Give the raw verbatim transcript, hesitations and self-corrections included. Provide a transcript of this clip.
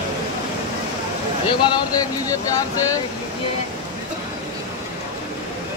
एक बार और देख लीजिए प्यार से।